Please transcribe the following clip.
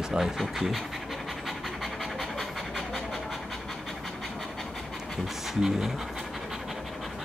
Eyes, okay. You can see, yeah.